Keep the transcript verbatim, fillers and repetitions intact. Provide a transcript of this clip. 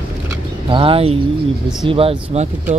Ah, y, y pues sí, va más que todo.